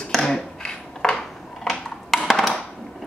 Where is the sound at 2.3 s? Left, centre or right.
Centre.